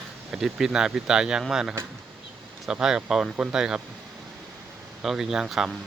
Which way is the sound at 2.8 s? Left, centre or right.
Centre.